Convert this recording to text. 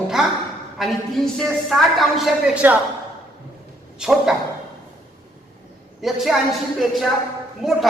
मोठा आणि 360 अंशापेक्षा छोटा, 180 पेक्षा मोठा.